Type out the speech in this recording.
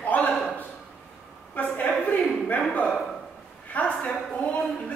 All the clubs. Because every member has their own